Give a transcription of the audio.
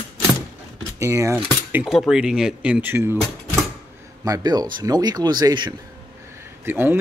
and incorporating it into my builds. No equalization. The only